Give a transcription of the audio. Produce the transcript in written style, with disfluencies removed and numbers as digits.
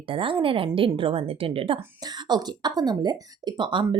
ഇട്ടത്. അങ്ങനെ രണ്ട് ഇൻട്രോ വന്നിട്ടുണ്ട് കേട്ടോ. ഓക്കെ, അപ്പോൾ നമ്മൾ ഇപ്പോൾ അമ്പലം.